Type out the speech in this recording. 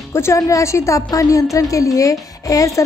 कुछ अन्य राशि तापमान नियंत्रण के लिए एयर।